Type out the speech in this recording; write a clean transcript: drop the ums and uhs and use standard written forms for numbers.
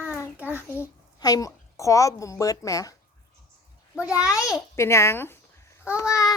ก็ให้ ให้ขอเบิดแหม บ่ได้ เป็นหยัง เพราะว่า